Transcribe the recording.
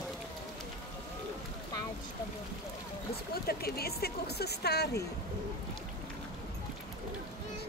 Gospod, a kaj veste, koliko so stari?